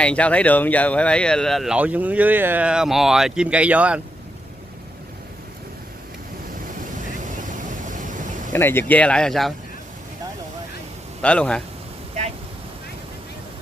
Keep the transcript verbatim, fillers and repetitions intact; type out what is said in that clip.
Sao thấy đường giờ phải phải lội xuống dưới mò chim cây vô anh. Cái này giật ve lại là sao? Tới luôn hả?